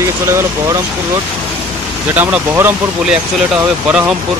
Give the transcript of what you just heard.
দিকে চলে গেল বহরমপুর রোড, যেটা আমরা বহরমপুর বলি, অ্যাকচুয়ালি এটা হবে বহরমপুর।